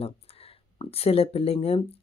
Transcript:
சில பிள்ளைங்க.